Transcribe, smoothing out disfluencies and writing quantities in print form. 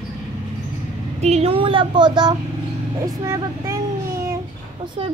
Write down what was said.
तिलों वाला पौधा, इसमें पत्ते नहीं है, उसमें।